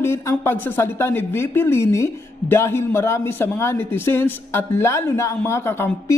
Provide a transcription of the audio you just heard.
Ang pagsasalita ni VP Leni dahil marami sa mga netizens at lalo na ang mga kakampi.